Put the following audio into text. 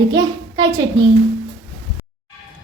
ಅದಕ್ಕೆ ಕಾಯಿ ಚಟ್ನಿ.